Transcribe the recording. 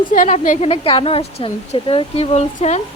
বলছেন আপনি এখানে কেন আসছেন সেটা কি বলছেন?